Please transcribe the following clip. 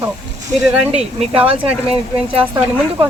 మీరు రండి, మీకు కావాల్సినట్టు మేము చేస్తామని ముందుకు.